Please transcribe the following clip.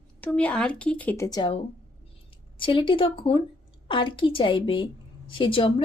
তুমি আর কি খেতে চাও? ছেলেটি তখন আর কি চাইবে, সে।